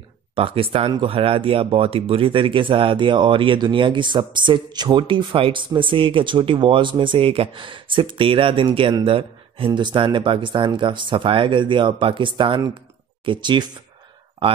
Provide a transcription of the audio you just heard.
पाकिस्तान को हरा दिया, बहुत ही बुरी तरीके से हरा दिया। और ये दुनिया की सबसे छोटी फाइट्स में से एक है, छोटी वॉर्स में से एक है। सिर्फ 13 दिन के अंदर हिंदुस्तान ने पाकिस्तान का सफाया कर दिया और पाकिस्तान के चीफ।